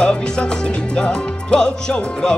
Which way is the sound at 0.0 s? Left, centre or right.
Centre.